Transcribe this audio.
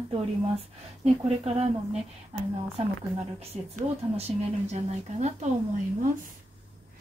っております。ね、これからのね、寒くなる季節を楽しめるんじゃないかなと思います。